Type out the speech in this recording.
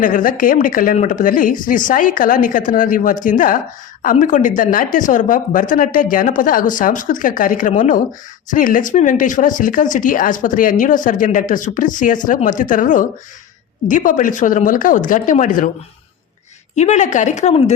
ನಗರದ ಕೆಎಂಡಿ ಕಲ್ಯಾಣ ಮಂಟಪದಲ್ಲಿ ಶ್ರೀ ಸಾಯಿ ಕಲಾನಿಕೇತನದ ವತಿಯಿಂದ ಹಮ್ಮಿಕೊಂಡಿದ್ದ ನಾಟ್ಯ ಸೌರಭ ಭರತನಾಟ್ಯ, ಜಾನಪದ ಹಾಗೂ ಸಾಂಸ್ಕೃತಿಕ ಕಾರ್ಯಕ್ರಮವನ್ನು ಶ್ರೀ ಲಕ್ಷ್ಮೀ ವೆಂಕಟೇಶ್ವರ ಸಿಲಿಕಾನ್ ಸಿಟಿ ಆಸ್ಪತ್ರೆಯ neuro surgeon doctor Supreeth CS ಮತ್ತಿತರರು ದೀಪ ಬೆಳಗಿಸುವುದರ ಮೂಲಕ ಉದ್ಘಾಟನೆ ಮಾಡಿದರು. ಈ ವೇಳೆ ಕಾರ್ಯಕ್ರಮ.